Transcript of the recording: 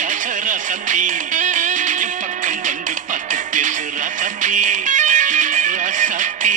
ராச ராசாத்தி, என் பக்கம் வந்து பார்த்து பேசு ராசாத்தி, ராசாத்தி.